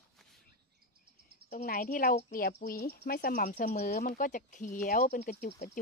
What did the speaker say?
ตรงไหนที่เราเกลี่ยปุ๋ยไม่สม่ำเสมอมันก็จะเขียวเป็นกระจุกกระจุ